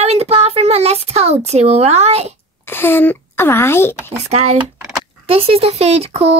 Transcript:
Go in the bathroom unless told to, alright? Alright. Let's go. This is the food court.